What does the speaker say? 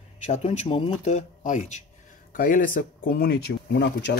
Și atunci mă mută aici, ca ele să comunice una cu cealaltă.